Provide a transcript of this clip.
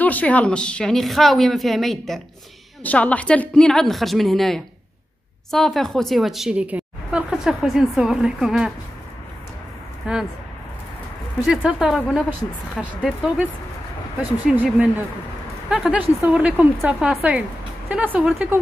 يدورش فيها المش، يعني خاوية ما فيها ما يدار. ان شاء الله حتى الاثنين عاد نخرج من هنايا. صافي اخوتي وهادشي اللي كاين. ما لقيتش اخوتي نصور لكم. ها انت مشيت حتى لطراغونا باش نتسخر، شديت الطوبيس باش نمشي نجيب ما ناكل. ما نقدرش نصور لكم التفاصيل، أنا صورت لكم.